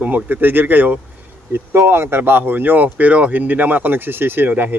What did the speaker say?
Kung magtitigil kayo, ito ang trabaho nyo. Pero hindi naman ako nagsisisi, no, dahil